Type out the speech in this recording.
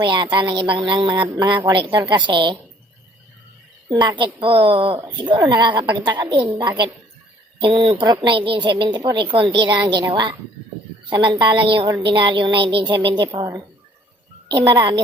Yata ng ibang ng mga kolektor kasi bakit po, siguro nakakapagtaka din bakit yung Proof 1974 eh, konti lang ang ginawa. Samantalang yung ordinaryong 1974 eh marami.